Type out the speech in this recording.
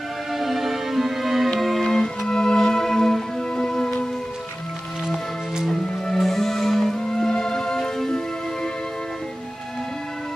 (no speech)